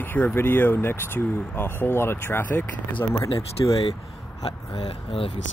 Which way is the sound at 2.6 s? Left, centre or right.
Left.